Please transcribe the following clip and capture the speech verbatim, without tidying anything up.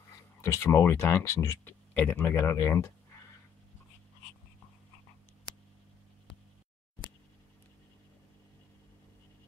Just from all the tanks and just editing together at the end.